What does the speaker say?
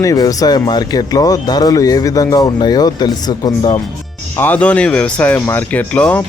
వ్యవసాయ మార్కెట్లో ధరలు ఏ విధంగా ఉన్నాయో తెలుసుకుందాం. ఆదోని వ్యవసాయ మార్కెట్లో.